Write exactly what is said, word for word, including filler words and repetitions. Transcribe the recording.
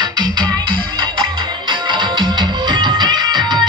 (no speech)